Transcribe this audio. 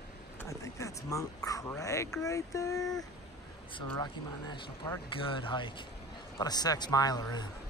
I think that's Mount Crag right there. So Rocky Mountain National Park, good hike. About a 6 miler in.